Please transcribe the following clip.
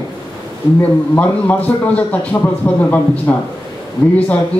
మరుసటి రోజే తక్షణ ప్రతిస్పందన పంపించిన వివి సార్కి.